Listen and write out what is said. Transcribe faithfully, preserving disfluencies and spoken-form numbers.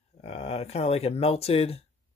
Uh, kind of like a melted.